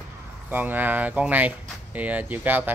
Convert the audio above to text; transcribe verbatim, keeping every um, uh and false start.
Còn à, con này thì chiều cao tại